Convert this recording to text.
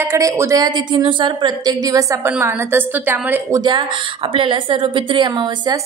आपल्याकडे उदया तिथीनुसार प्रत्येक दिवस आपण मानत असतो, त्यामुळे उद्या आपल्याला सर्वपित्री अमावस्या.